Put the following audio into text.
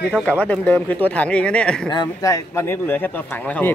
นี่เท่ากับว่าเดิมๆคือตัวถังเองนะเนี่ย ใช่วันนี้เหลือแค่ตัวถังแล้วครับผม